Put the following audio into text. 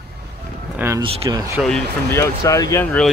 And I'm just gonna show you from the outside again. Really